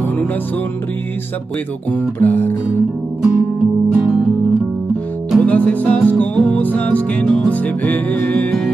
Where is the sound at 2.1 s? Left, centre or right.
Left.